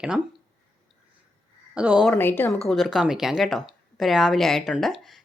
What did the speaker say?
അത് ഓവർനൈറ്റ് നമുക്ക് കുതിർക്കാൻ വയ്ക്കാം കേട്ടോ. ഇപ്പോൾ രാവിലെ ആയിട്ടുണ്ട്.